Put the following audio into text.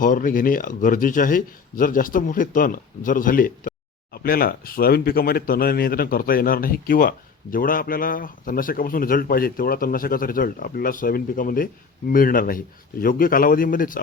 फवारणी घेणे गरजेचे आहे. जर जास्त मोठे तण जर झाले तर आपल्याला सोयाबीन पिकामध्ये तण नियंत्रण करता येणार नाही किंवा जेवढा आपल्याला तणनाशकापासून रिझल्ट पाहिजे तेवढा तणनाशकाचा रिझल्ट आपल्याला सोयाबीन पिकामध्ये मिळणार नाही. योग्य कालावधीमध्येच.